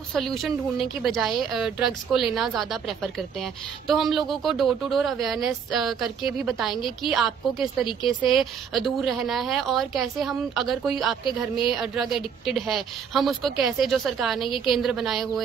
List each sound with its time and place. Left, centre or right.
0.1 s a woman's voice: centre
11.2 s a woman's voice: left
11.7 s a woman's voice: centre